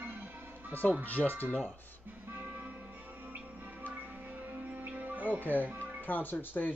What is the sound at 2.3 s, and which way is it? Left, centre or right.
Music, right.